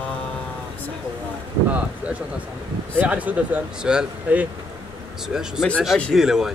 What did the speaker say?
Sax waaye. Ah, su-aasha waa taas. Haye Cali, soo daa su-aal. Su'aal. Haye. Su-aashu su-aasha geela waaye.